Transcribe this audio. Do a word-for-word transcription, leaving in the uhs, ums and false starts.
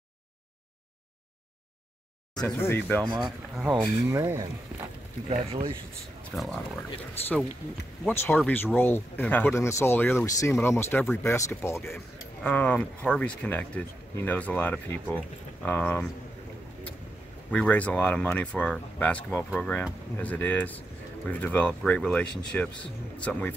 Since we beat Belmont. Oh, man. Congratulations. It's been a lot of work. So what's Harvey's role in putting this all together? We see him at almost every basketball game. Um, Harvey's connected. He knows a lot of people. Um, we raise a lot of money for our basketball program mm-hmm. as it is. We've developed great relationships, mm-hmm. something we've